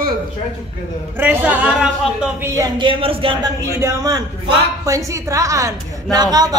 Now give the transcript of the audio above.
Reza Arap Oktovian, gamers ganteng idaman. Fuck pencitraan. Nakal.